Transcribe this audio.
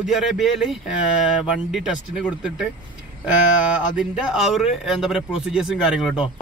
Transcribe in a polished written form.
Saudi അറേബ്യയിൽ വണ്ടി ടെസ്റ്റിന് കൊടുത്തിട്ട് അതിന്റെ ആ ഒരു എന്താ പറയുക പ്രൊസീജിയേഴ്സും കാര്യങ്ങളും കേട്ടോ.